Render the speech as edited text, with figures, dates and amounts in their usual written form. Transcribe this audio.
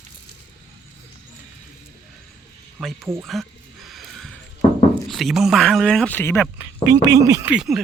ไม่ผุนะ สีบางๆเลยนะครับ สีแบบปิ๊งปิ๊งปิ๊งปิ๊งเลย